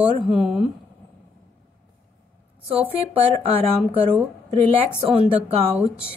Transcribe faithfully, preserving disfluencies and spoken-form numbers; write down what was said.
Home. सोफे पर आराम करो। Relax on the couch.